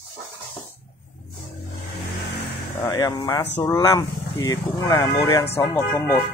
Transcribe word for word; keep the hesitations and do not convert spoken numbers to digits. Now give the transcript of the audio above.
À, em mã số năm thì cũng là model sáu một không một.